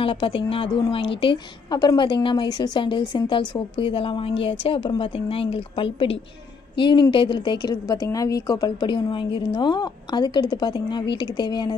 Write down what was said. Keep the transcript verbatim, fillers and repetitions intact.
அதனால் பார்த்திங்கன்னா அது ஒன்று வாங்கிட்டு, அப்புறம் பார்த்திங்கன்னா மைசூர் சாண்டில், சிந்தால் சோப்பு இதெல்லாம் வாங்கியாச்சு. அப்புறம் பார்த்திங்கன்னா எங்களுக்கு பல்பொடி ஈவினிங் டயத்தில் தேய்க்கிறதுக்கு பார்த்திங்கன்னா வீக்கோ பல்பொடி ஒன்று வாங்கியிருந்தோம். அதுக்கடுத்து பார்த்திங்கன்னா வீட்டுக்கு தேவையான.